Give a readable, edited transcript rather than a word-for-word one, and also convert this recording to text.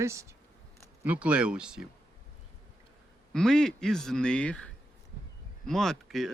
Нуклеусів. Ми із них матки.